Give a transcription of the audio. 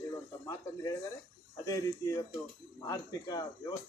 ಹೇಳುವಂಥ ಮಾತನ್ನು ಹೇಳಿದ್ದಾರೆ. ಅದೇ ರೀತಿ ಇವತ್ತು ಆರ್ಥಿಕ ವ್ಯವಸ್ಥೆ.